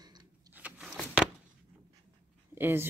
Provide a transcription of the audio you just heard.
Is.